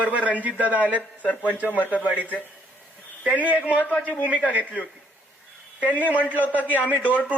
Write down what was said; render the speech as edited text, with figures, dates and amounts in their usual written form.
बरोबर रणजित दादा आलेत, सरपंच मरकतवाडीचे. त्यांनी एक महत्वाची भूमिका घेतली होती. त्यांनी म्हटलं होतं की आम्ही डोअर टू